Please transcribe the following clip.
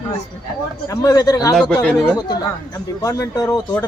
ನಮ್ಮ ವೆದರ್ಗೆ ಆಗುತ್ತೋ ಆಗಲ್ವೋ ಗೊತ್ತಿಲ್ಲ. ನಮ್ಮ ಡಿಪಾರ್ಟ್ಮೆಂಟ್ ಅವರು ತೋಟ.